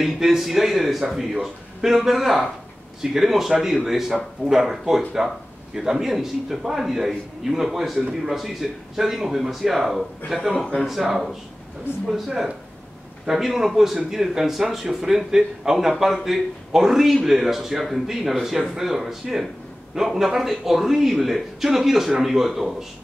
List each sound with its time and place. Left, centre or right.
0.0 s a man's voice: centre
11.9 s speech: left
12.3 s a man's voice: centre